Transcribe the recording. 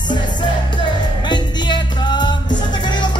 Presente. Mendieta. Presente, querido.